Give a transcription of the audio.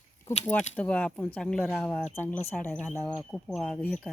खूप वाटतं बा आपण चांगलं राहावा, चांगलं साड्या घालावा, खूप हे.